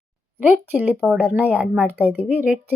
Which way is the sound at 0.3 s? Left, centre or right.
Right.